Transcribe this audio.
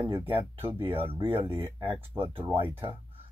You get to be a really expert writer.